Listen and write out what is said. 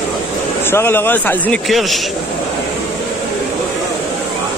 شغل يا ريس، عايزين الكرش.